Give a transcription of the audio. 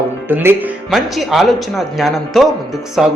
ఉంటుంది. మంచి ఆలోచన జ్ఞానంతో ముందుకు సాగు.